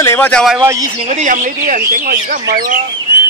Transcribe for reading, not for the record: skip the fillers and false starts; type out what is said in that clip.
嚟喎，就係話以前嗰啲任你啲人整喎，而家唔係喎。